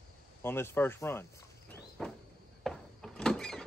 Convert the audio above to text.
on this first run.